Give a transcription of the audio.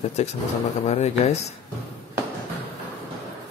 Kita cek sama-sama kamera ya guys.